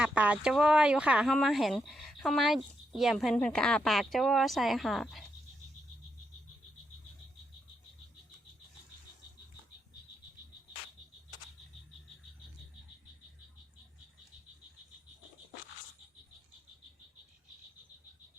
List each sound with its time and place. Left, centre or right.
0.0 s speech: centre